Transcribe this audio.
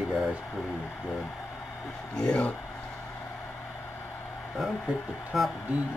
Guys pretty good. Yeah. I picked the top D.